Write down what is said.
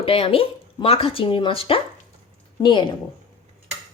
ওটাই আমি মাখা চিংড়ি মাছটা নিয়ে নেব।